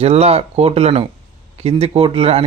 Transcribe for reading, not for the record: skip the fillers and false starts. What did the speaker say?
జిల్లా కోర్టులను కింది కోర్టులు అని.